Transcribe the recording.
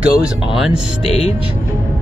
Goes on stage.